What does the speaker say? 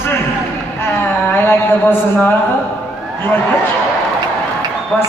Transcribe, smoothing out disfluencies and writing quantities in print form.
I like the bossa nova. You like which? Bossa.